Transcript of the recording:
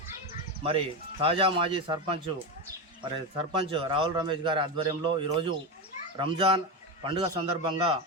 మరి తాజా మాజీ సర్పంచ్ రావుల రమేష్ గారి ఆధ్వర్యంలో ఈరోజు రంజాన్ పండుగ సందర్భంగా.